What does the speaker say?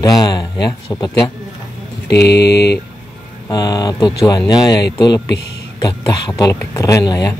Ya sobat ya. Jadi tujuannya yaitu lebih gagah atau lebih keren lah ya.